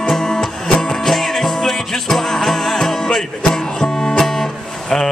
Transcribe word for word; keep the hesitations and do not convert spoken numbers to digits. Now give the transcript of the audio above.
I can't explain just why, baby. Now.